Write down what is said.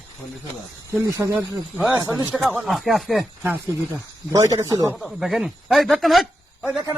40,000। 40 টাকা। আজকে আজকে। হ্যাঁ, আজকে যেটা। কয় টাকা ছিল? ব্যাগে নি, এই ব্যাগ কেন?